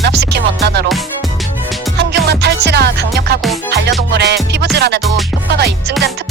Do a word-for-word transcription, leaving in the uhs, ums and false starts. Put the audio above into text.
혼합시킨 원단으로 항균과 탈취가 강력하고 반려동물의 피부질환에도 효과가 입증된.